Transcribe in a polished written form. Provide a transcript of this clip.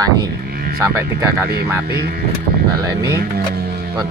Ulangi sampai 3 kali mati, baleni.